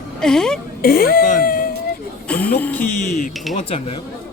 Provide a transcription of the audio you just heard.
에? 약간 unlucky 그거 같지 않나요?